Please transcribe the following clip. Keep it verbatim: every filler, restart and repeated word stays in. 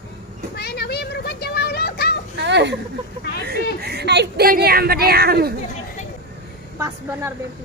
Main awi merupat Jawa lo kau. Acting. Badiam, badiam. Pas benar Bempi.